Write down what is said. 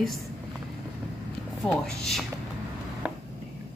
Forte.